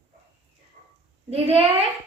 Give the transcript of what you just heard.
दिदे.